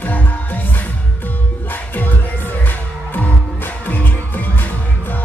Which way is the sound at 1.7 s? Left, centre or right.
Left.